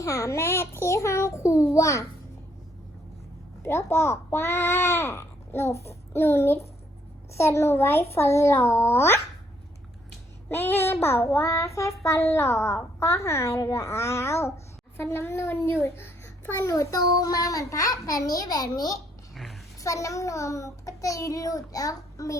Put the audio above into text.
หาแม่ที่ห้องครัว แล้วบอกว่า หนูนิดสโนไวท์ฟันหลอ แม่บอกว่าแค่ฟันหลอก็หายแล้ว ฟันน้ำนมอยู่พอหนูโตมาเหมือนพระแบบนี้แบบนี้ ฟันน้ำนมก็จะหลุดแล้วมี